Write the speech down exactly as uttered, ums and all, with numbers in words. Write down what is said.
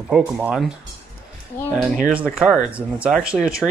Pokemon. And here's the cards, and it's actually a trade.